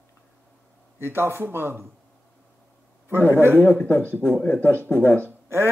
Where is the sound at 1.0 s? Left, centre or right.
Right.